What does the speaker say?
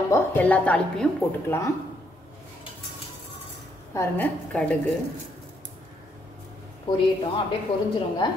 நம்ம எல்லா தாளிப்பையும் போட்டுக்கலாம். பாருங்க, கடுகு பொரியட்டும், அப்படியே பொரிஞ்சிருங்க.